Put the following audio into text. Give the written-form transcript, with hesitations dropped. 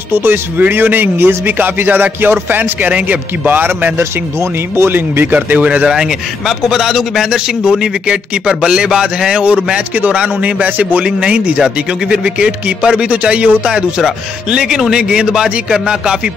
तो इस वीडियो ने एंगेज भी काफी ज्यादा किया और फैंस कह रहे हैं कि अब की बार महेंद्र सिंह धोनी बॉलिंग भी करते हुए नजर आएंगे। मैं आपको बता दूं कि महेंद्र सिंह धोनी विकेट कीपर बल्लेबाज हैं और मैच के दौरान उन्हें वैसे बॉलिंग नहीं दी जाती क्योंकि फिर विकेट कीपर भी तो चाहिए होता है दूसरा, लेकिन उन्हें गेंदबाजी करना काफी